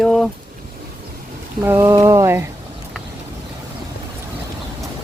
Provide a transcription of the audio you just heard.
อยู่ โอ้ย.